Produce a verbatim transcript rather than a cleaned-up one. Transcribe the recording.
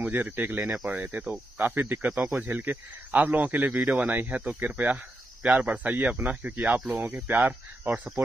मुझे रिटेक लेने पड़ रहे थे। तो काफ़ी दिक्कतों को झेल के आप लोगों के लिए वीडियो बनाई है। तो कृपया प्यार बरसाइए अपना, क्योंकि आप लोगों के प्यार और सपोर्ट।